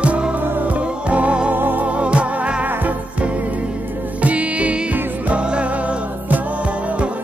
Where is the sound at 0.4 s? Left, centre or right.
Right.